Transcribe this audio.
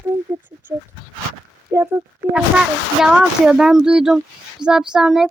Götürecek. Ya da bir Ya sen yalan atıyor, ben duydum. Biz hapishaneye.